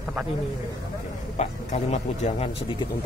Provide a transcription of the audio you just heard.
Tempat ini. Pak, kalimat wejangan sedikit untuk